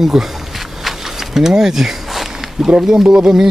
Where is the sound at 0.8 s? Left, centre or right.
Centre.